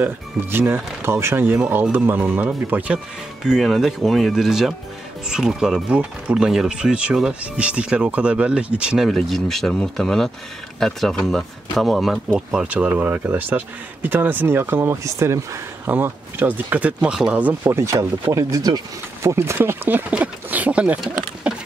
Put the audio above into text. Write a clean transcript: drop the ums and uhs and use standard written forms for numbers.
Yine tavşan yemi aldım ben onlara bir paket. Büyüyene dek onu yedireceğim. Sulukları bu. Buradan gelip su içiyorlar. İçtikleri o kadar belli ki içine bile girmişler muhtemelen. Etrafında tamamen ot parçaları var arkadaşlar. Bir tanesini yakalamak isterim ama biraz dikkat etmek lazım. Pony geldi. Pony dur. Pony dur. Pony.